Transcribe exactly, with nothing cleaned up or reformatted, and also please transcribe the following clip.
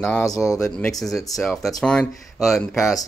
Nozzle that mixes itself. That's fine. Uh, in the past,